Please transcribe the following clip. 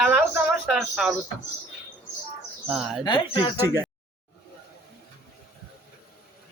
আমার। হ্যাঁ, ঠিক ঠিক।